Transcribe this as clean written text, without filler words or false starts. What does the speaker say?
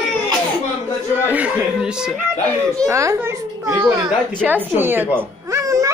Гриша. А? Григорий, да, теперь Сейчас нет. Вам.